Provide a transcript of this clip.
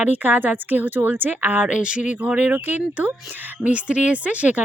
তারই কাজ আজকে চলছে। আর সিঁড়ি ঘরেরও কিন্তু মিস্ত্রি এসে সেখানে।